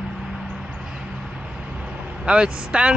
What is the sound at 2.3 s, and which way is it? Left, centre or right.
Speech, centre.